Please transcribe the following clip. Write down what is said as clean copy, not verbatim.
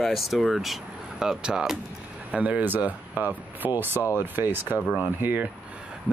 Storage up top. And there is a full solid face cover on here.